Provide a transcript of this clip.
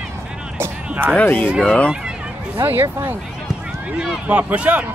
There you go. No, you're fine. Come on, push up.